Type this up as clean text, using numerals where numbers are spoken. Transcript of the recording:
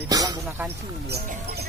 Dibilang bunga kancing dia.